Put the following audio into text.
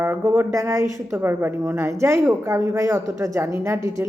গোবরডাঙ্গায় সুতপার বাড়ি মনে হয়। যাই হোক, আমি ভাই অতটা জানি না ডিটেল।